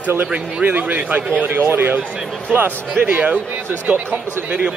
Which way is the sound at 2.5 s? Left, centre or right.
Right.